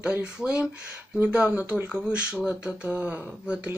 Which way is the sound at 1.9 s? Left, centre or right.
Centre.